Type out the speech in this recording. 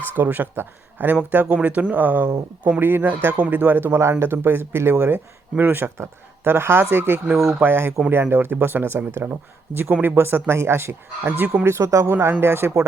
करू शकता आणि मग त्या कोंबडीतून त्या कोंबडीद्वारे तुम्हाला अंड्यातून पैसे, पिल्ले वगैरे मिळू शकतात. तर हाच एकमेव उपाय आहे कोंबडी अंड्यावरती बसवण्याचा मित्रांनो, जी कोंबडी बसत नाही अशी. आणि जी कोंबडी स्वतःहून अंडे असे पोटा.